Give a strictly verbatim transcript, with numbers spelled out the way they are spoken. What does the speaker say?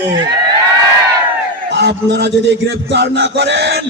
আপনারা যদি গ্রেপ্তার না করেন।